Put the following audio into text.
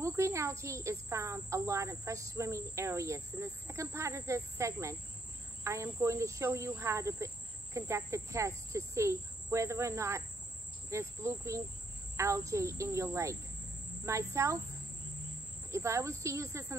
Blue-green algae is found a lot in fresh swimming areas. In the second part of this segment, I am going to show you how to conduct a test to see whether or not there's blue-green algae in your lake. Myself, if I was to use this in